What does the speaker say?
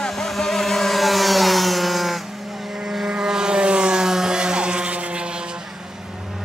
Por favor.